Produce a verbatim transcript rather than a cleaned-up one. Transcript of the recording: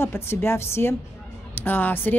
под себя все а, средства.